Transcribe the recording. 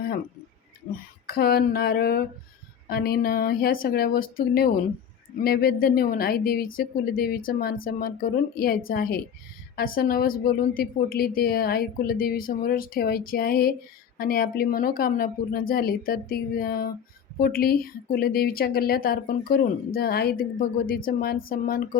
खण, नारळ आणि ह्या सगळ्या वस्तू नेऊन, नैवेद्य नेऊन आई देवीचं, कुलदेवीचं मानसन्मान करून यायचं आहे. असं नवस बोलून ती पोटली ते आई कुलदेवीसमोरच ठेवायची आहे आणि आपली मनोकामना पूर्ण झाली तर ती पोटली कुलदेवीच्या गल्ल्यात अर्पण करून आई भगवतीचं मान सन्मान करून.